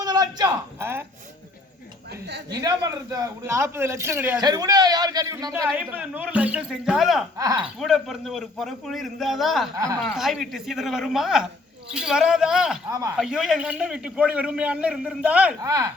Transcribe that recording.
லட்சம். என்ன பண்றது? விடு. 40 லட்சம் கிடையாது. சரி விடு, யாரு கட்டி இன்னும் 50 100 லட்சம் செஞ்சாலும் கூட பிறந்த ஒரு பொறப்புன்னு இருந்தாதான் தாய் வீட்டு சீதனம் வருமா? இது வராதா? ஆமா. ஐயோ, எங்க அண்ணன் வீட்டு கோடி வருமே, அண்ணன் இருந்திருந்தால்.